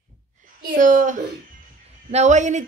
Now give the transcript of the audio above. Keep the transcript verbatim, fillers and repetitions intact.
So, now what you need